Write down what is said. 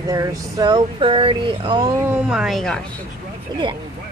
They're so pretty. Oh my gosh. Look at that.